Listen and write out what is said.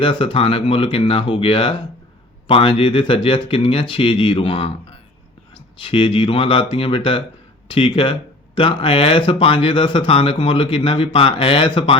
دا ستھانک مل کنا ہو گیا؟ 5 دے سجے ہتھ کنیاں؟ 6 زیرواں، 6 زیرواں لاتیاں بیٹا، ٹھیک ہے۔ تاں ایس 5 دا ستھانک مل کنا وی ایس؟